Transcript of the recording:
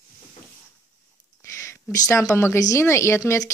Без штампа магазина и отметки.